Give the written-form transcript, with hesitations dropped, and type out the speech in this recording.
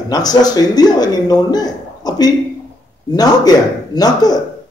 නක්ෂත්‍ර ඉන්දියාවෙන් ඉන්න ඕනේ නෑ. අපි නාගයන්, නක.